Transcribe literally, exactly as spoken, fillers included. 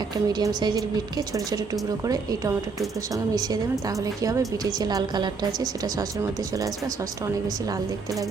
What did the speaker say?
একটা মিডিয়াম সাইজের বিটকে ছোটো ছোটো টুকরো করে এই টমেটোর টুকরোর সঙ্গে মিশিয়ে দেবেন, তাহলে কী হবে, বিটের যে লাল কালারটা আছে সেটা সসের মধ্যে চলে আসবে আর সসটা অনেক বেশি লাল দেখতে লাগবে।